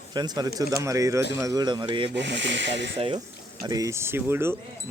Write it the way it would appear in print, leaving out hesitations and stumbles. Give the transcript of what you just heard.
Friends మరి చూద్దాం మరి ఈరోజు మరి కూడా మరి ఏ బహుమతిని సాధిస్తాయో. మరి శివుడు.